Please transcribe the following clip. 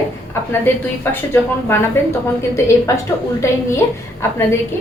আপনাদের দুই পাশে যখন বানাবেন তখন কিন্তু এই পাশটা উল্টাই নিয়ে আপনাদেরকে।